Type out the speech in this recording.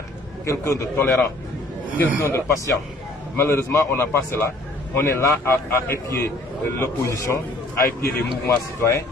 Quelqu'un de tolérant, quelqu'un de patient. Malheureusement, on n'a pas cela. On est là à épier l'opposition, à épier les mouvements citoyens.